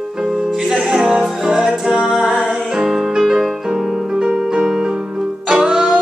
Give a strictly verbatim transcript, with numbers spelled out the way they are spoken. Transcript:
She's ahead of her time. Oh.